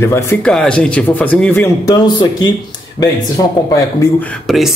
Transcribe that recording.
Ele vai ficar, gente. Eu vou fazer um inventanço aqui. Bem, vocês vão acompanhar comigo para esse